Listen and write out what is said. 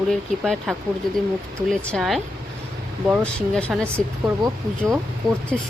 ঠাকুরের কৃপায় ঠাকুর যদি মুখ তুলে চায়, বড় সিংহাসনে শিফট করব। পুজো করতে।